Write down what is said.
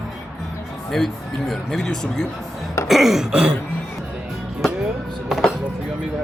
Ne bilmiyorum. Ne videosu bugün? Thank you. So this is all for you, amigo.